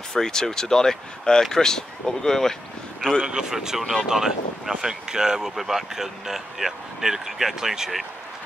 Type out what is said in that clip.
3-2 to Donny. Chris, what we're going with? I'm going to go for a 2-0 Donny. I think we'll be back and yeah, need to get a clean sheet.